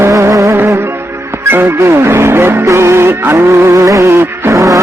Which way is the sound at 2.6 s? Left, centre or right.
Right.